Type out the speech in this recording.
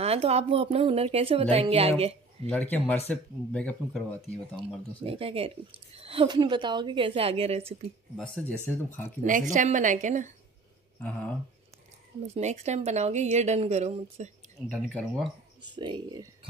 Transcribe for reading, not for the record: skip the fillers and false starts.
हाँ तो आप वो अपना हुनर कैसे बताएंगे आगे? लड़कियां मर्द से मेकअप क्यों करवाती हैं बताओ, मर्दों से? मैं क्या कह रही हूँ, अपने बताओगे कैसे आगे रेसिपी? बस जैसे तुम खा के नेक्स्ट टाइम बना के ना। हाँ हाँ बस नेक्स्ट टाइम बनाओगे ये डन करो मुझसे। डन करूंगा। सही है।